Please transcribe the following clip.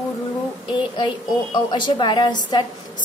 ऋ, ए, ऐ, ओ, औ असे 12 असतात.